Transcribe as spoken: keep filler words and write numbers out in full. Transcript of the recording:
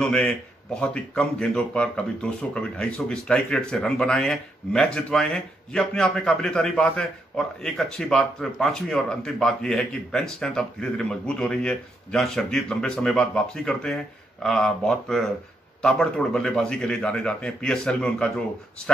उन्होंने बहुत ही कम गेंदों पर कभी दो सौ कभी ढाई सौ की स्ट्राइक रेट से रन बनाए हैं, मैच जितवाए हैं। ये अपने आप में काबिल तारीफ बात है। और एक अच्छी बात, पांचवी और अंतिम बात यह है कि बेंच स्ट्रेंथ अब धीरे धीरे मजबूत हो रही है, जहां शर्जीत लंबे समय बाद वापसी करते हैं, आ, बहुत ताबड़तोड़ बल्लेबाजी के लिए जाने जाते हैं। P S L में उनका जो।